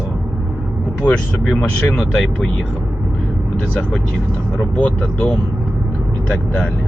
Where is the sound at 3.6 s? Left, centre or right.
Centre.